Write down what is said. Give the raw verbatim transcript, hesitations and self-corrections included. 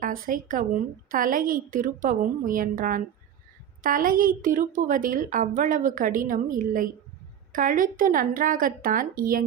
அசைக்கவும் தலையைத் திருப்பவும் முயன்றான். தலையைத் திருப்புவதில் அவ்வளவு கடினம் இல்லை. கழுத்து நன்றாகத்தான்.